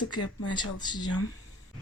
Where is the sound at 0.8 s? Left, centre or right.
Centre.